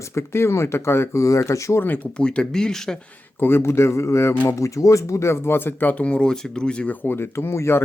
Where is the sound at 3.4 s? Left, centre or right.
Left.